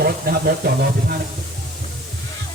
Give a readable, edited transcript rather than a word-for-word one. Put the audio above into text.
รถนะครับรถจอดรอ15